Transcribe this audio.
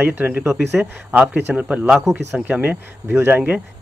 ये trending topic से आपके चैनल पर लाखों की संख्या में व्यूज आएंगे।